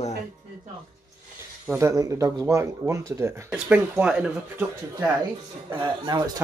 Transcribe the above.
There. I don't think the dogs wanted it. It's been quite another productive day. Now it's time.